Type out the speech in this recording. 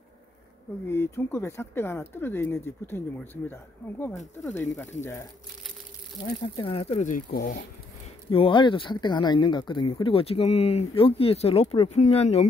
여기 중급에 삭대가 하나 떨어져 있는지 붙어 있는지 모르겠습니다. 한국에 떨어져 있는 것 같은데, 아래 삭대가 하나 떨어져 있고, 요 아래도 삭대가 하나 있는 것 같거든요. 그리고 지금 여기에서 로프를 풀면 요